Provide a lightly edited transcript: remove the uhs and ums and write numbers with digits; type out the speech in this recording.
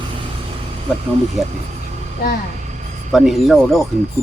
วัดหนองมะเขียดนี่ จ้า ฝันเห็นเรา เราขึ้นกุ